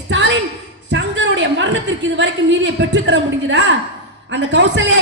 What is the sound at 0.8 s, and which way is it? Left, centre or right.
A woman's voice, right.